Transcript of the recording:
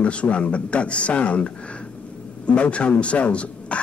Run, but that sound, Motown themselves.